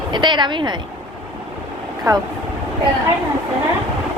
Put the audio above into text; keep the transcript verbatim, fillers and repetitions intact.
এটা এরামই হয়, খাও।